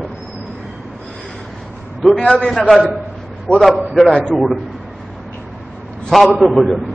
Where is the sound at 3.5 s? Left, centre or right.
Left.